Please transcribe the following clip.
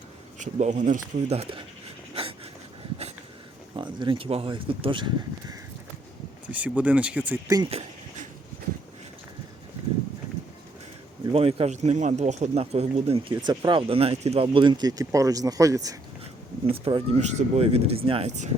Щоб довго не розповідати. А, зверніть увагу, як тут теж ці всі будиночки, цей тиньк. У Львові кажуть, нема двох однакових будинків. Це правда, навіть ті два будинки, які поруч знаходяться, насправді між собою відрізняються.